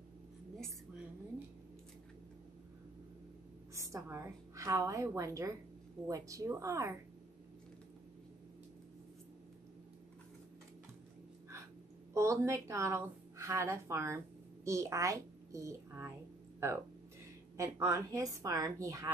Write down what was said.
And this one, star, how I wonder what you are. Old MacDonald had a farm, E-I-E-I-O. And on his farm he had